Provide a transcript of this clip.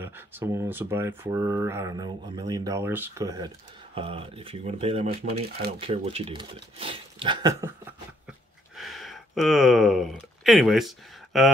someone wants to buy it for, I don't know, $1 million, go ahead. If you want to pay that much money, I don't care what you do with it. Anyways.